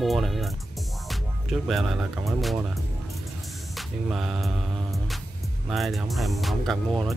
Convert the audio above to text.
Mua nè các bạn, trước bèo này là còn phải mua nè, nhưng mà nay thì không cần mua nữa.